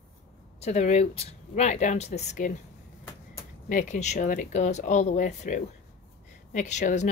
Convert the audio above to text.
to the root, right down to the skin, making sure that it goes all the way through, making sure there's no